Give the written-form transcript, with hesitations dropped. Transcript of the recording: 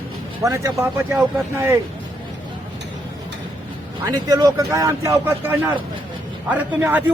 कोणाच्या बापाची अवकात नाही आणि ते लोक काय आमची अवकात काढणार? अरे, तुम्ही आधी.